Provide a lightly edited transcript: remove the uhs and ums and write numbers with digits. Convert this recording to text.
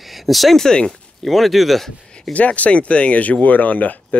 And same thing, you want to do the exact same thing as you would on the